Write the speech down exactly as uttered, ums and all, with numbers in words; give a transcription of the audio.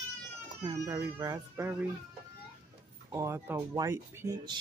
Cranberry raspberry or the white peach.